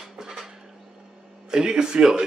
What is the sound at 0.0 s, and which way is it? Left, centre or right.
Dishes, centre.